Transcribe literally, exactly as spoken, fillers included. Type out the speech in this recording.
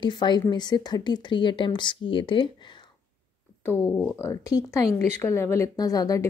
Five में से thirty three attempts किए थे, तो ठीक था। इंग्लिश का लेवल इतना ज़्यादा।